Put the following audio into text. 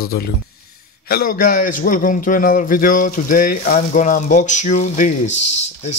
Το λίγο. Hello guys, welcome to another video. Today I'm gonna unbox you this. This.